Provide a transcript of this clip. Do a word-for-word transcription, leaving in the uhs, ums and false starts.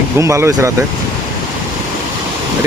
ঘুম ভালো হয়েছে রাতে।